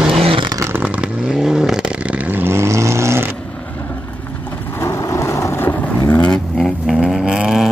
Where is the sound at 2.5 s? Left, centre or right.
Right.